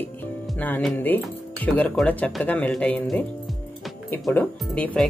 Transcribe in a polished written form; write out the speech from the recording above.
నానింది, sugar కూడా చక్కగా melt అయ్యింది. ఇప్పుడు డీప్ ఫ్రై.